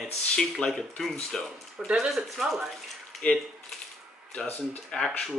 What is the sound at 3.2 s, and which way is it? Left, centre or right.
Speech, left.